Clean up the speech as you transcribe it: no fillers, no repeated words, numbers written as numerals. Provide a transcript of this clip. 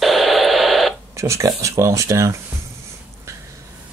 Just get the squelch down.